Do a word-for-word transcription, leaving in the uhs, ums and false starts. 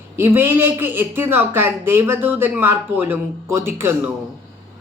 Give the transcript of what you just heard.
ഇവയിലേക്ക് എത്തിനോക്കാൻ ദൈവദൂതന്മാർ പോലും കൊതിക്കുന്നു.